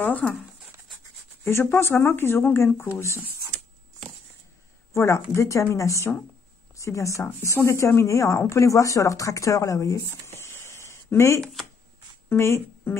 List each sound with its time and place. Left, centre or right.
0.2 s speech: centre
1.4 s speech: left
4.9 s speech: left
5.3 s speech: left